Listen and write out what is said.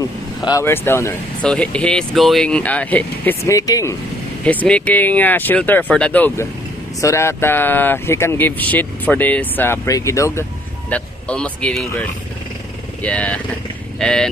Where's the owner? So he is going. He's making shelter for the dog so that he can give shit for this preggy dog that almost giving birth. Yeah. And